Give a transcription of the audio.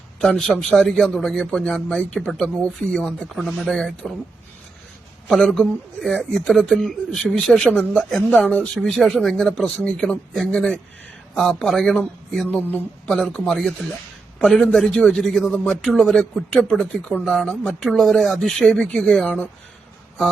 താൻ സംസാരിക്കാൻ തുടങ്ങിയപ്പോൾ ഞാൻ മൈക്ക് പെട്ടെന്ന് ഓഫ് ചെയ്യുവാൻ തക്കവണ്ണം ഇടയായി തീർന്നു. പലർക്കും ഇത്തരത്തിൽ സുവിശേഷം എന്താണ്, സുവിശേഷം എങ്ങനെ പ്രസംഗിക്കണം, എങ്ങനെ പറയണം എന്നൊന്നും പലർക്കും അറിയത്തില്ല. പലരും ധരിച്ചു വച്ചിരിക്കുന്നത് മറ്റുള്ളവരെ കുറ്റപ്പെടുത്തിക്കൊണ്ടാണ്, മറ്റുള്ളവരെ അധിക്ഷേപിക്കുകയാണ്.